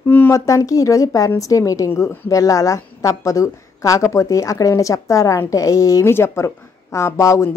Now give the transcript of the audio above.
మొత్తానికి ఈరోజు parents day meeting వెళ్ళాలా, తప్పదు. కాకపోతే అక్కడ ఏమైనా చెప్తారా అంటే ఏమీ చెప్పరు. బాగుంది.